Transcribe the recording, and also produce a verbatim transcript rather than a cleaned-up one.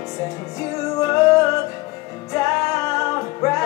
Sends you up and down.